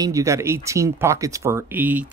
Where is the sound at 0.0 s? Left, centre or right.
Centre.